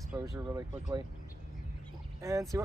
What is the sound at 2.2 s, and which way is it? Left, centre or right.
Speech, centre.